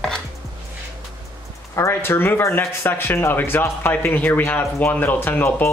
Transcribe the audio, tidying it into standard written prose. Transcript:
Alright, to remove our next section of exhaust piping, here we have one little 10mm bolt.